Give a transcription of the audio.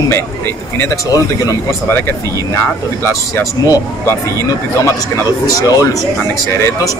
Την ένταξη όλων των υγειονομικών στα βαρέα και ανθυγιεινά, το διπλασιασμό του ανθυγιεινού επιδόματος και να δοθεί σε όλους ανεξαιρέτως.